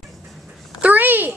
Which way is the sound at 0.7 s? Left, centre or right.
Centre.